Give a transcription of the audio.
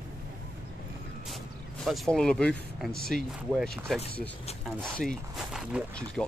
Let's follow La Bouff and see where she takes us and see what she's got.